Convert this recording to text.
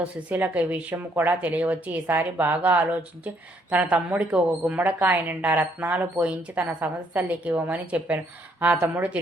సుశీలకు ఈ విషయము కూడా తెలియవచ్చి ఈసారి బాగా ఆలోచించి తన తమ్ముడికి ఒక గుమ్మడికాయ నిండా రత్నాలు పోయించి తన సవతి తల్లికి ఇవ్వమని చెప్పెను. ఆ తమ్ముడు.